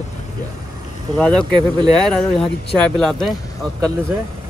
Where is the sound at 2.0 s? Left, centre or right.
Centre.